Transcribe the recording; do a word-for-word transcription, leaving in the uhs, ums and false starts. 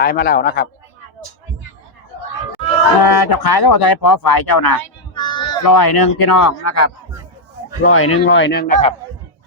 ายมาแล้วนะครับ เอ่อเจ้าขายเท่าไหร่พอฝ่ายเจ้านะ ร้อยหนึ่งพี่น้องนะครับ ร้อยหนึ่งร้อยหนึ่งนะครับ